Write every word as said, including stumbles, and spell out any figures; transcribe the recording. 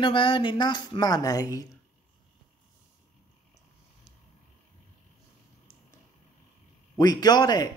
Earn enough money. We got it.